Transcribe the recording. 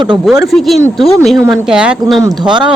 বরফি কিন্তু মেহমানকে একদম ধরা।